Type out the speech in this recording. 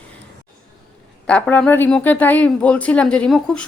তারপর আমরা রিমোকে তাই বলছিলাম যে রিমো খুব